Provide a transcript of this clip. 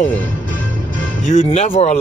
You're never alone.